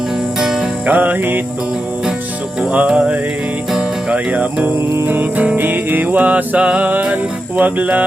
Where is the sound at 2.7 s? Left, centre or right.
Right.